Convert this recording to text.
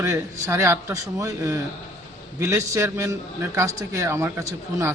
8:30টার সময় ভিলেজ চেয়ারম্যানের কাছ থেকে আমার কাছে ফোন।